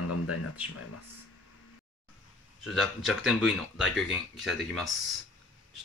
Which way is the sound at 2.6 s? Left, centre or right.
Centre.